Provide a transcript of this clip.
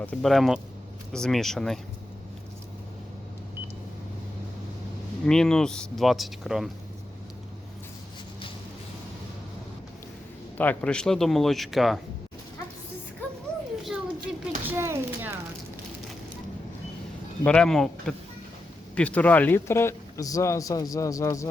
Беремо змішаний. Мінус 20 крон. Так, прийшли до молочка. А ти схавуй вже оці печення. Беремо 1,5 літри за.